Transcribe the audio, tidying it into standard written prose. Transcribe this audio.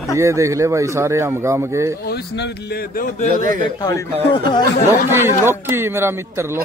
ये देख ले भाई सारे हम गांव के। लोकी लोकी मेरा मित्र।